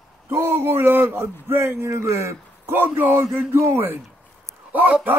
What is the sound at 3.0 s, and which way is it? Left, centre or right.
Speech, right.